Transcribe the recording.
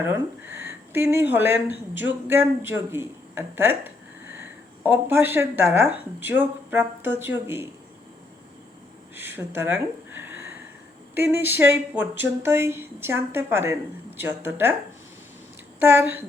কারণ তিনি হলেন যোগজ্ঞান যোগী, অর্থাৎ অভ্যাসের দ্বারা যোগপ্রাপ্ত যোগী। সুতরাং তিনি সেই পর্যন্তই জানতে পারেন যতটা তার।